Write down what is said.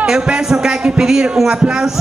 Eu penso que hai que pedir un aplauso.